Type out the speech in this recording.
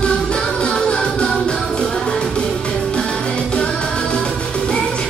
No, no, no, no, no. 좋아하면 말해줘.